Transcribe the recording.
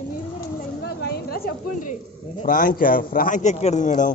మీరు కూడా ఇలా ఇన్వాల్వ్ అయ్యిండ్రా చెప్పుండ్రి. ఫ్రాంక్ ఎక్కడిది మేడం?